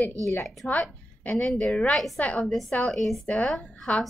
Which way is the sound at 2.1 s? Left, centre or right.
Left.